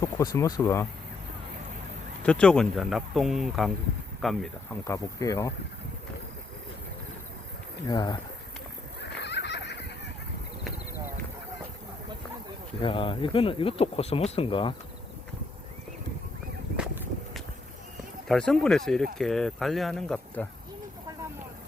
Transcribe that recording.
또 코스모스가 저쪽은 이제 낙동강가입니다. 한번 가볼게요. 야, 이것도 코스모스인가? 달성군에서 이렇게 관리하는갑다.